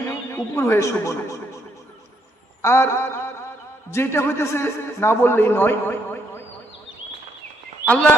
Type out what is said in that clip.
উপর হয়ে শুব না। আর যেটা হইতেছে না বললেই নয়, আল্লাহ।